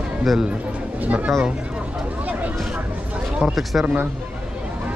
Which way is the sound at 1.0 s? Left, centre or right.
Right.